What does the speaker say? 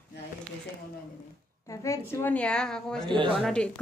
Nah, iya biasa ngono ini. David, suwun ya, aku wis dilebokno di.